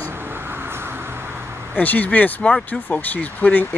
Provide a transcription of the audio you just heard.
And she's being smart too, folks. She's putting